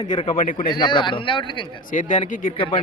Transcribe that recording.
గిరక బండి కూడా వేసినప్పుడు అప్పుడు అన్ని వాటికి ఇంకా. సేద్యానికి గిరక బండి.